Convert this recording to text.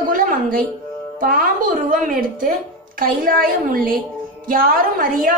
மங்கை பாம்பு உருவம் எடுத்து கைலாயம் உள்ளே யாரும் அறியா.